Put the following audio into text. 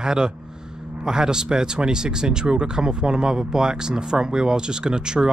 I had a spare 26-inch wheel that come off one of my other bikes, and the front wheel I was just going to true